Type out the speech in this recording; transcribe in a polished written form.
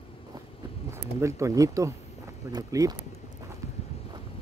Anda el Toñito, Toño Clip.